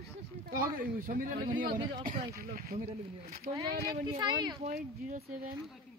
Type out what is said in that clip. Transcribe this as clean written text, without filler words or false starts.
समीराले भनियो। फेरि अर्को आइछ ल। समीराले भनियो। समीराले भने 1.07।